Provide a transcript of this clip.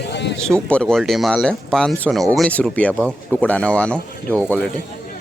Super quality માલ છે, 519 રૂપિયા ભાવ ટુકડા નવાનો. જુઓ ક્વોલિટી.